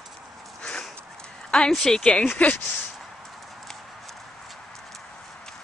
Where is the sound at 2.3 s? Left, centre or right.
Left.